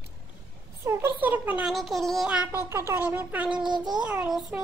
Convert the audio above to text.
Sugar syrup बनाने के लिए आप एक कटोरे में पानी लीजिए और इसमें।